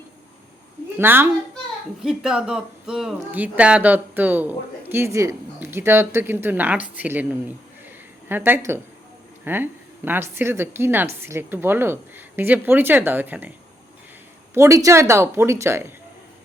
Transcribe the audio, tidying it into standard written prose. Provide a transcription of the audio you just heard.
নাম? গীতা দত্ত। গীতা দত্ত। কি যে গীতা দত্ত কিন্তু নার্স ছিলেন উনি। হ্যাঁ, তাই তো? হ্যাঁ, নার্স ছিলে তো। কি নার্স ছিলে একটু বলো, নিজের পরিচয় দাও এখানে, পরিচয় দাও, পরিচয়।